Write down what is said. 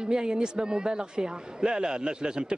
هي نسبة مبالغ فيها. لا لا، الناس لازم.